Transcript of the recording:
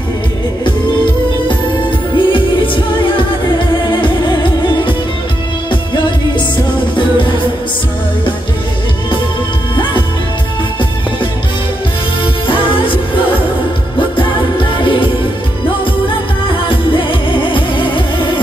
잊어야 돼. 여기서 돌아서야 돼. 아직도 못한 말이 너무나 많은데.